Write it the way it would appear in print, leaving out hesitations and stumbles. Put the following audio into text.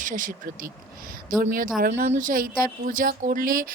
বিশ্বাসের প্রতীক। ধর্মীয় ধারণা অনুযায়ী তার পূজা করলে।